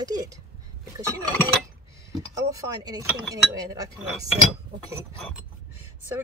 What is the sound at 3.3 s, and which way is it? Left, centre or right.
Speech, centre.